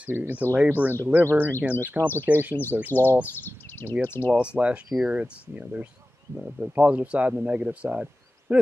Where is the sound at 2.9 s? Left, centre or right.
Left.